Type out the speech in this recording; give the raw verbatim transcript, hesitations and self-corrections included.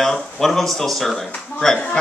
One of them's still serving. Greg.